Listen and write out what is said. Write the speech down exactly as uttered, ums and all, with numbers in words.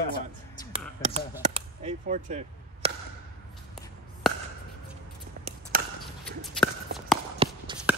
Once. Eight four two.